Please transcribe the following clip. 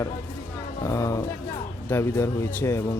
দাবিদার হয়েছে এবং।